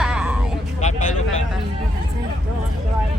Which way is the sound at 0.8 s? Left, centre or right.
Left.